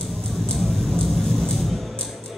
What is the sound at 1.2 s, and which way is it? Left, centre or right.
Music, centre.